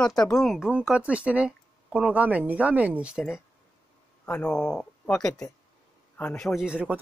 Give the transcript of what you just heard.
なった分、分割してね、この画面2画面にしてね、分けて、表示すること。